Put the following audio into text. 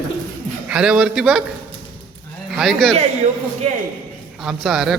हऱ्यावरती बघ, हाय कर. आमचा हऱ्या.